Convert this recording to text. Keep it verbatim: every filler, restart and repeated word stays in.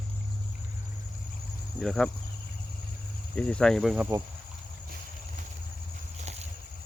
นี่แหละครับ เดี๋ยวสิใส่ให้เบิ่งครับผม